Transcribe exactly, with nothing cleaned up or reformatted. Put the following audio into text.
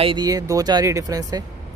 दिए, दो चार ही डिफरेंस है।